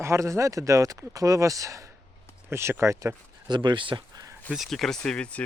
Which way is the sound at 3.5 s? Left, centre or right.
Right.